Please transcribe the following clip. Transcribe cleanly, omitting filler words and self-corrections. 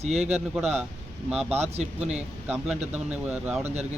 CI గారిని కూడా మా బాధ చెప్పుకుని కంప్లైంట్ ఇద్దామని రావడం జరిగింది.